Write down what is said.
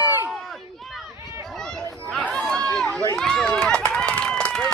Great job.